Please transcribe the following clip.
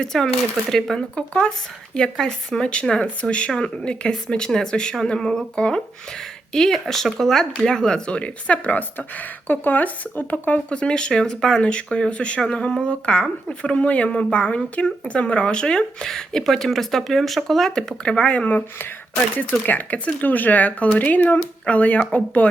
Для цього мені потрібен кокос, якесь смачне згущене молоко і шоколад для глазурі. Все просто. Кокос, упаковку змішуємо з баночкою згущеного молока, формуємо баунті, заморожуємо і потім розтоплюємо шоколад і покриваємо ці цукерки. Це дуже калорійно, але я обожнюю.